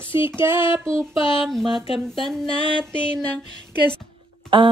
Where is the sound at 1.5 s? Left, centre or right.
Centre.